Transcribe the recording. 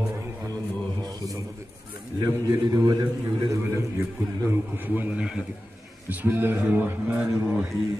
الله الصمد لم يلد ولم يولد ولم يكن له كفوا أحد. بسم الله الرحمن الرحيم.